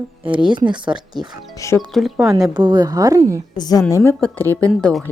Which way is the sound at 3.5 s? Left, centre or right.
Centre.